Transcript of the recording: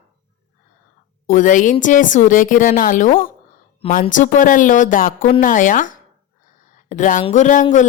ఉదయించే సూర్యకిరణాలు మంచు పొరల్లో దాక్కున్నాయా? రంగురంగుల.